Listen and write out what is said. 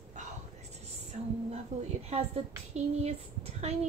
Oh, this is so lovely. It has the teeniest, tiny